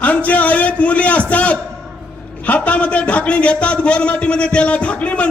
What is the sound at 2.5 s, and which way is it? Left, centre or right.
A man's voice, left.